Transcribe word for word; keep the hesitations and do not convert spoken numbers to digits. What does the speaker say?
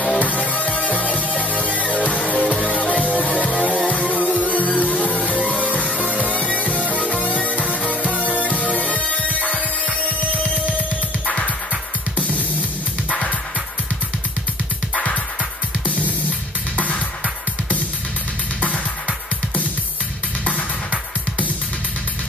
(no speech)